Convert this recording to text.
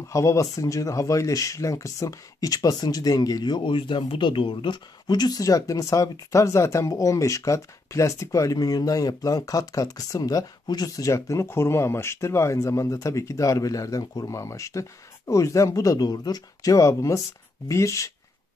Hava basıncı, hava ile şişirilen kısım iç basıncı dengeliyor. O yüzden bu da doğrudur. Vücut sıcaklığını sabit tutar. Zaten bu 15 kat plastik ve alüminyumdan yapılan kat kat kısım da vücut sıcaklığını koruma amaçlıdır ve aynı zamanda tabii ki darbelerden koruma amaçlı. O yüzden bu da doğrudur. Cevabımız 1,